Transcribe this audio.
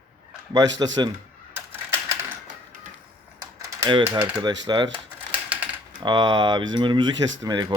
Başlasın. Evet arkadaşlar. Aa, bizim önümüzü kesti Melek.